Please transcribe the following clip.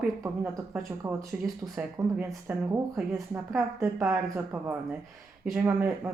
Powinno to trwać około 30 sekund, więc ten ruch jest naprawdę bardzo powolny. Jeżeli mamy